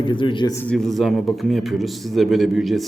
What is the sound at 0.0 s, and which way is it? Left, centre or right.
Speech, centre.